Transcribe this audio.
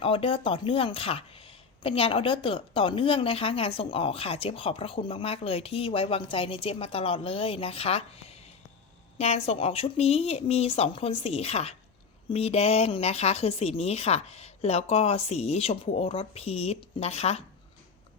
ออเดอร์ต่อเนื่องค่ะ เป็นงานออเดอร์ต่อเนื่องนะคะ งานส่งออกค่ะ เจี๊ยบขอบพระคุณมากๆเลยที่ไว้วางใจในเจี๊ยบมาตลอดเลยนะคะ งานส่งออกชุดนี้มี2โทนสีค่ะ มีแดงนะคะคือสีนี้ค่ะ แล้วก็สีชมพูโอรสพีชนะคะ